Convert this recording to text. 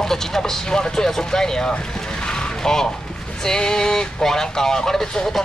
就真正欲死我，就最后存在尔。哦，这寒人到啊，看你欲做好。